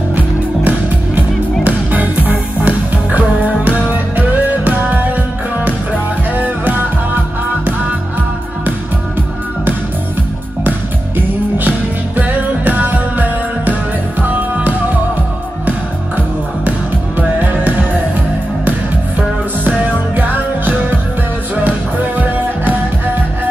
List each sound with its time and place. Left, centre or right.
0.7 s music: right
11.1 s music: right
17.4 s music: right
19.1 s music: right